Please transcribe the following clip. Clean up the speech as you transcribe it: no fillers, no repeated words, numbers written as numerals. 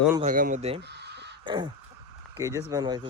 दोन भागामध्ये केजेस बनवायचं.